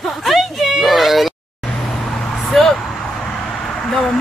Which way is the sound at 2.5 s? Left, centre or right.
Centre.